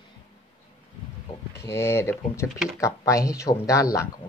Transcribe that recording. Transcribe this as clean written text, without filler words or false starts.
โอเค เดี๋ยวผมจะพลิกกลับไปให้ชมด้านหลังของ